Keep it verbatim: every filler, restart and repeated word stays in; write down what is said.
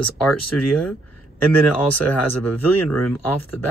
Art studio, and then it also has a pavilion room off the back.